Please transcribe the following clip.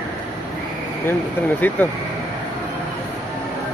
Miren el trenecito.